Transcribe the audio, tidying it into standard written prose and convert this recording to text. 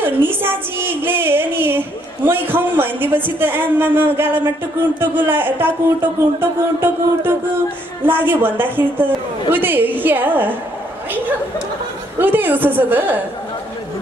निशाजीले अनि मै खाउँ भनिदिएपछि त आमामा गालामा टुकु टुकु टाकु टुकु टुकु टुकु टुकु लाग्यो भन्दाखेरि त उतै हो कि क्या, उतै जस्तो छ त।